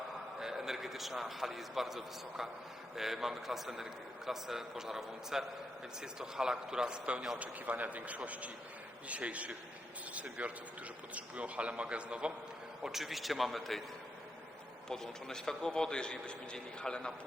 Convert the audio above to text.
Energetyczna hali jest bardzo wysoka. Mamy klasę pożarową C, więc jest to hala, która spełnia oczekiwania większości dzisiejszych przedsiębiorców, którzy potrzebują halę magazynową. Oczywiście mamy tutaj podłączone światłowody. Jeżeli byśmy dzielili halę na pół,